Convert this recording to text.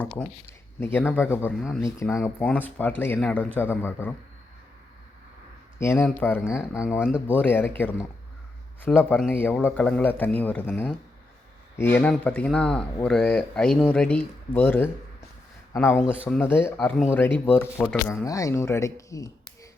வணக்கம். இன்றைக்கி என்ன பார்க்க போகிறோம்னா, இன்றைக்கி நாங்கள் போன ஸ்பாட்டில் என்ன நடந்துச்சோ அதான் பார்க்குறோம். என்னென்னு பாருங்கள், நாங்கள் வந்து போர் இறக்கியிருந்தோம். ஃபுல்லாக பாருங்கள் எவ்வளோ கலங்கலாக தண்ணி வருதுன்னு. இது என்னென்னு பார்த்தீங்கன்னா ஒரு 500 அடி போரு. ஆனால் அவங்க சொன்னது 600 அடி போர் போட்டிருக்காங்க. 500 அடிக்கு.